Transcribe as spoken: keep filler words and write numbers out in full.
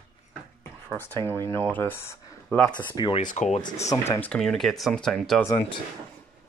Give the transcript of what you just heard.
First thing we notice, lots of spurious codes. Sometimes communicates, sometimes doesn't.